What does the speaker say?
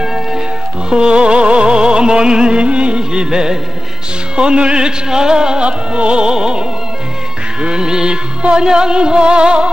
어머님의 손을 잡고 금이 환영하.